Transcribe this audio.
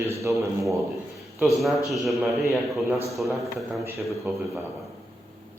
Jest domem młodych. To znaczy, że Maryja jako nastolatka tam się wychowywała.